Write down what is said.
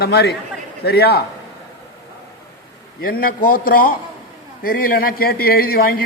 மாதிரி சரியா? என்ன கோத்திரம் தெரியலன்னா கேட்டு எழுதி வாங்கி.